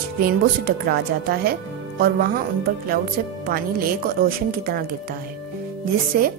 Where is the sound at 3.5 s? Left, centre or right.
Right.